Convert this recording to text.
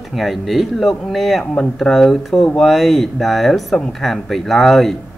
ថ្ងៃនេះលោកអ្នកមិនត្រូវធ្វើអ្វីដែលសំខាន់ពេកឡើយ។